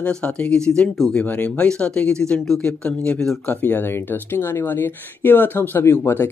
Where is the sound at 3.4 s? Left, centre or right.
Left.